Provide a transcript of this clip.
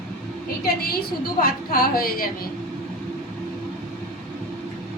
এইটা দিয়েই শুধু ভাত খাওয়া হয়ে যাবে।